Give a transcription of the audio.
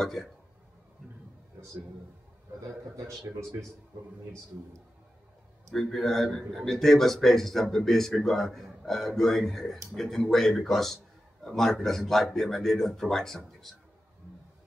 Yet. Yes, but that attached table space probably needs to. I mean, table spaces are basically getting away because market doesn't like them and they don't provide something. So.